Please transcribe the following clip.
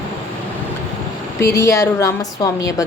ಪೆರಿಯಾರು ರಾಮಸ್ವಾಮಿಯ ಬಗ್ಗೆ.